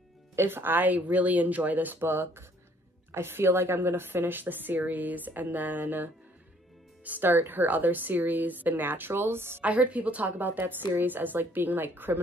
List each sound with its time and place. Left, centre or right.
0.4 s speech: right
2.0 s a woman's voice: right
7.1 s a woman's voice: right
9.7 s a woman's voice: right
10.4 s a woman's voice: right